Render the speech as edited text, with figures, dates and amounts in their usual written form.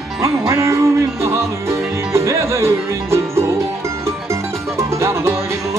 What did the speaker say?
From way down in the holler, you could hear their engines roll. Down a dark and